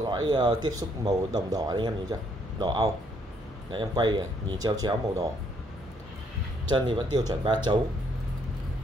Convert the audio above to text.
Lõi tiếp xúc màu đồng đỏ đấy anh em nhìn chưa, đỏ au. Đấy, em quay nhìn chéo chéo màu đỏ. Chân thì vẫn tiêu chuẩn ba chấu.